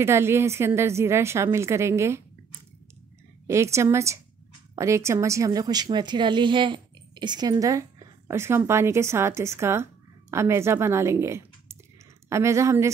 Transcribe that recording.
डाली है। इसके अंदर ज़ीरा शामिल करेंगे 1 चम्मच, और 1 चम्मच ही हमने खुश्क मेथी डाली है इसके अंदर। और इसका हम पानी के साथ इसका आमेज़ा बना लेंगे। आमेज़ा हमने।